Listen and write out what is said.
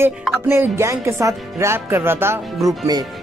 अपने गैंग के साथ रैप कर रहा था ग्रुप में।